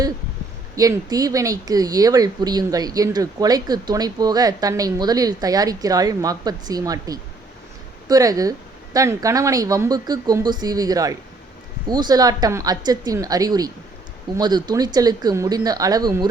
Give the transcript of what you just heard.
என் தீவினைக்கு ஏவல் புரியுங்கள் என்று கொலைக்குத் துணை போக தன்னை முதலில் தயாரிக்கிறாள் மாக்பத் சீமாட்டி. பிறகு தன் கணவனை வம்புக்குக் கொம்பு சீவுகிறாள். ஊசலாட்டம் அச்சத்தின் அறிகுறி. உமது துணிச்சலுக்கு முடிந்த அளவு.